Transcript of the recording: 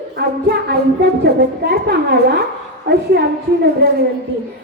आमच्या आईचा चमत्कार पाहावा अशी आमची नम्र विनंती.